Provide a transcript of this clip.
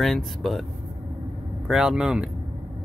Rinse, but proud moment.